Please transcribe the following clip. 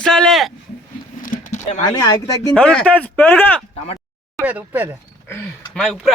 మసాలే. అని అగ్గి తగ్గించి. హెరిటేజ్ పెరుగు. ఉప్పేది. మా ఉప్పు.